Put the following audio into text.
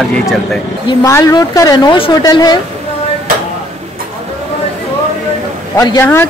यही चलता है। ये माल रोड का रनोश होटल है और यहाँ।